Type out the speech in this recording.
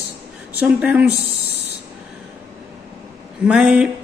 Sometimes my